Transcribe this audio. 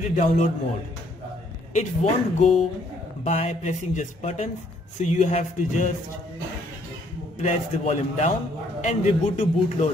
The download mode. It won't go by pressing just buttons, so you have to just press the volume down and reboot to bootloader.